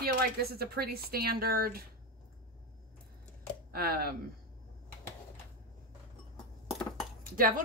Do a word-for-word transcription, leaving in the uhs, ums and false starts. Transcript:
Feel like this is a pretty standard um, devil.